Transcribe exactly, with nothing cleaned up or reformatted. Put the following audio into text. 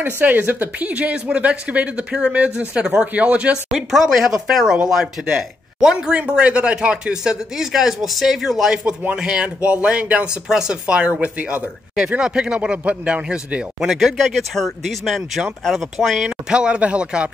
To say is if the P Js would have excavated the pyramids instead of archaeologists, we'd probably have a pharaoh alive today. One Green Beret that I talked to said that these guys will save your life with one hand while laying down suppressive fire with the other. Okay, if you're not picking up what I'm putting down, here's the deal. When a good guy gets hurt, these men jump out of a plane, rappel out of a helicopter,